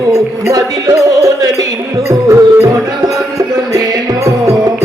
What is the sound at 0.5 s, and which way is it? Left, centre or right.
Music, right.